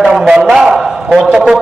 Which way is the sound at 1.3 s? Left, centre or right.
Centre.